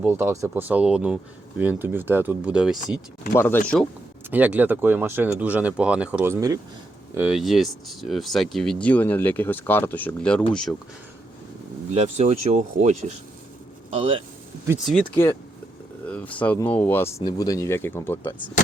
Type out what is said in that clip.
Болтався по салону, він тобі в тебе тут буде висіть. Бардачок, як для такої машини, дуже непоганих розмірів. Є всякі відділення для якихось карточок, для ручок, для всього, чого хочеш. Але підсвітки все одно у вас не буде ні в якій комплектації.